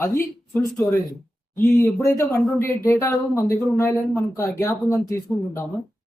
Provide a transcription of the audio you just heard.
అది full storage. ఈ ఎప్పుడైతే 128 డేటా మన దగ్గర ఉన్నాయో లేని మనం గ్యాప్ ఉందని తీసుకుంటుంటాము.